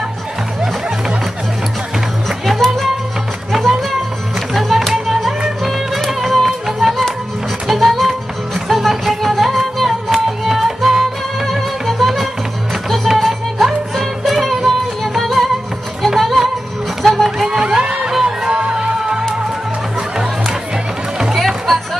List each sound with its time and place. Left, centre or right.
2.2 s music: centre
4.6 s music: centre
11.4 s music: centre
17.5 s a sound: right
18.1 s music: centre
21.4 s music: centre